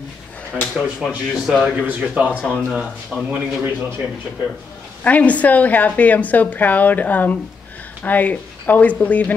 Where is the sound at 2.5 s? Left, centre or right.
Centre.